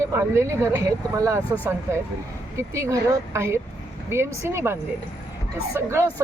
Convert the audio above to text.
बांधलेली घरं आहेत, तुम्हाला असं सांगतायत की ती घरं आहेत बीएमसीने बांधलेली. ते सगळं.